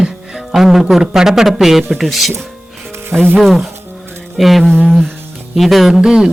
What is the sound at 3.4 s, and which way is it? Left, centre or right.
A man's voice, centre.